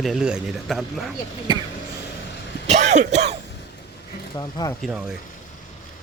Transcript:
เรื่อยๆนี่แหละตามทางพี่น้องเอ้ย.